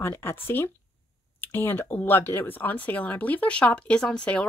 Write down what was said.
on Etsy and loved it. It was on sale, and I believe their shop is on sale.